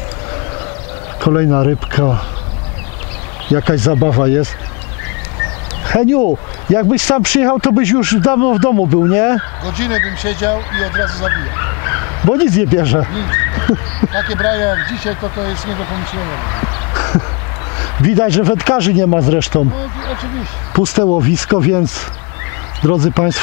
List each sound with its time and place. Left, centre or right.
1.2 s speech: left
3.5 s speech: centre
5.9 s speech: centre
16.9 s a sound: left
18.0 s speech: centre
20.7 s speech: centre